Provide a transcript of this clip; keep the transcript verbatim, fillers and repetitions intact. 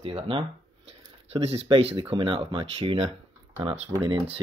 Do that now. So this is basically coming out of my tuner and that's running into